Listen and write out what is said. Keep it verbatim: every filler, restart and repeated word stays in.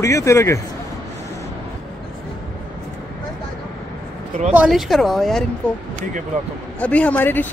गया तेरे के? पॉलिश करवाओ यार इनको। ठीक है, बुलाता हूँ। अभी हमारे।